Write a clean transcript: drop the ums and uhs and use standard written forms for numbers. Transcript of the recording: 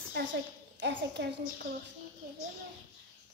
Essa aqui a gente colocou sem querer, né?